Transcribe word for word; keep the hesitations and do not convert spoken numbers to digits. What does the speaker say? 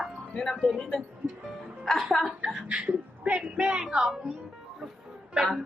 แนะนำตัวนิดนึง เป็นแม่ของ เป็น